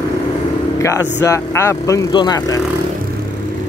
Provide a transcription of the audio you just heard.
Casa abandonada.